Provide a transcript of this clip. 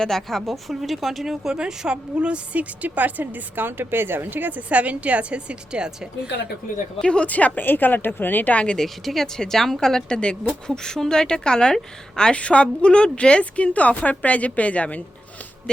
দেখাবো, full video continue করবেন। সবগুলো 60% ডিসকাউন্টে পেয়ে যাবেন, ঠিক আছে? 70 আছে, 60 আছে। কোন কালারটা খুলে দেখাবো? কি হচ্ছে, আপনি এই কালারটা খুলেন, এটা আগে দেখি, ঠিক আছে? জাম কালারটা দেখবো, খুব সুন্দর একটা কালার। আর সবগুলো ড্রেস কিন্তু অফার প্রাইজে পেয়ে যাবেন।